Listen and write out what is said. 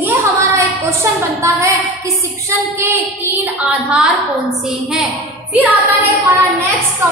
ये हमारा एक क्वेश्चन बनता है कि शिक्षण के तीन आधार कौन से हैं। फिर आता है हमारा नेक्स्ट।